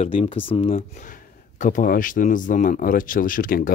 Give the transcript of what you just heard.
Verdiğim kısımda kapağı açtığınız zaman araç çalışırken.